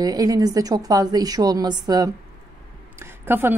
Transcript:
Elinizde çok fazla iş olması, kafanız